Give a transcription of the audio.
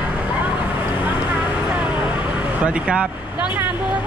สวัสดีครับ Long time.